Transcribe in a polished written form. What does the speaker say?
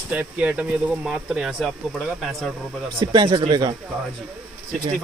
Type की item ये देखो, मात्र यहाँ से आपको पड़ेगा 65 रुपए का, सिर्फ 65 रुपए का। हाँ जी, 65।